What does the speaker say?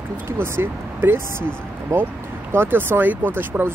Tudo que você precisa, tá bom? Então atenção aí quanto às provas.